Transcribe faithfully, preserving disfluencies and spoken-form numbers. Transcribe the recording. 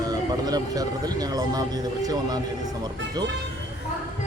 പടനിലം ക്ഷേത്രത്തിൽ ഞങ്ങൾ ഒന്നാം തീയതി, വൃശ്ചികം ഒന്നാം തീയതി സമർപ്പിച്ചു.